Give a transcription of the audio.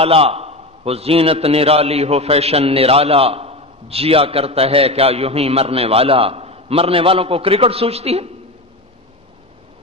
हो जीनत निराली हो फैशन निराला, जिया करता है क्या यूं ही मरने वाला। मरने वालों को क्रिकेट सोचती है।